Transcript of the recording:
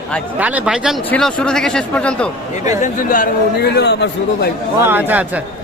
তাহলে ভাইজান ছিল শুরু থেকে শেষ পর্যন্ত। ছিল আর উনি হলো আমার ছোট ভাই। ও আচ্ছা আচ্ছা।